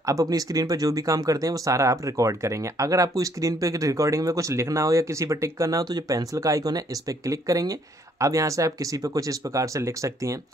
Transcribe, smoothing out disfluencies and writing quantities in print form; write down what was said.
आप अपनी स्क्रीन पर जो भी काम करते हैं वो सारा आप रिकॉर्ड करेंगे। अगर आपको स्क्रीन पे रिकॉर्डिंग में कुछ लिखना हो या किसी पर टिक करना हो तो जो पेंसिल का आइकॉन है इस पर क्लिक करेंगे। अब यहाँ से आप किसी पे कुछ इस प्रकार से लिख सकती हैं।